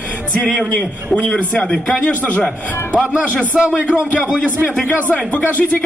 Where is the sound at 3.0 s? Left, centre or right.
Right.